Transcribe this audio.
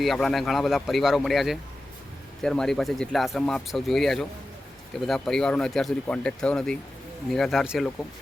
આપણાને ઘણા બધા પરિવારો મળ્યા છે. અત્યારે મારી પાસે જેટલા આશ્રમમાં આપ સૌ જોઈ રહ્યા છો તે બધા પરિવારોનો અત્યાર સુધી કોન્ટેક્ટ થયો નથી. નિરાધાર છે લોકો.